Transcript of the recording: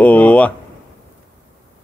Boa.